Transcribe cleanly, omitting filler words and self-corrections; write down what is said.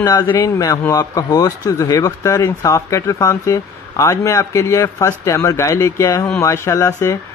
नाजरीन, मैं हूं आपका होस्ट ज़ुहैब अख्तर इंसाफ कैटल फार्म से। आज मैं आपके लिए फर्स्ट टाइमर गाय लेके आया हूं माशाल्लाह से।